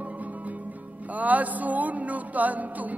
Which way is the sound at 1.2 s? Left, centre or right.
Right.